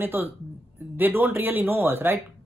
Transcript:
તો they don't really know us, right?